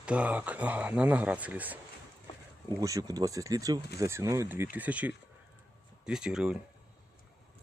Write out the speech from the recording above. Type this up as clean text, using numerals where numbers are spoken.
Так, ага, Нана Грациліс. У горщику 20 літрів за ціною 2200 гривень.